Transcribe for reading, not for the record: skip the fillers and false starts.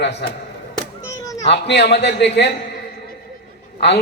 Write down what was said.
আপনি আমাদের দেখেন।